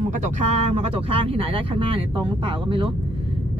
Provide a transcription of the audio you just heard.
มองกระจกข้างมองกระจกข้างที่ไหนได้ข้างหน้าเนี่ยตรงหรือเปล่าก็ไม่รู้